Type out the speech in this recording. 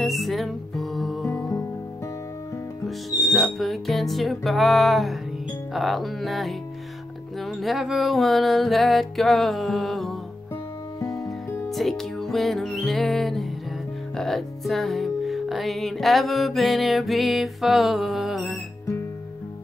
Simple, pushing up against your body all night. I don't ever wanna let go. Take you in a minute at a time. I ain't ever been here before.